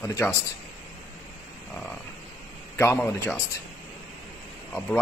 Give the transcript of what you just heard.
Adjust, gamma adjust,